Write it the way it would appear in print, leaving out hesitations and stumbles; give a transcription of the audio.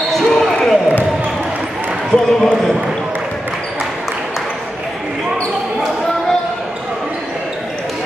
Junior for the bucket.